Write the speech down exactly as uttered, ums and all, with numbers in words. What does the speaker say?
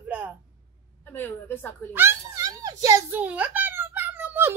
La. Eh, mais yo, sa krele. Ah, mon Jésus, eh ben non, pas non.